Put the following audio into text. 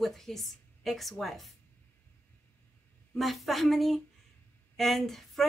With his ex-wife. My family and friends.